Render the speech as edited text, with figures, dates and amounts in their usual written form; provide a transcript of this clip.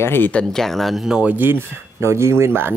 Thì tình trạng là nồi zin nguyên bản.